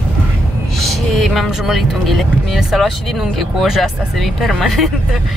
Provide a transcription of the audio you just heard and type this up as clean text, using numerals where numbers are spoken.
Și mi-am jumălit unghiile. Mie s-a luat și din unghie cu oja asta semi-permanentă.